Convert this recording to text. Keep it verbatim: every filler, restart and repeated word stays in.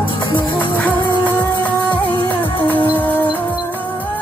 (no speech)